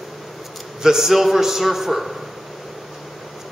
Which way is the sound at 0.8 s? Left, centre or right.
Centre.